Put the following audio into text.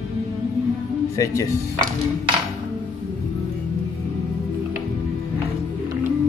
Saya cheers.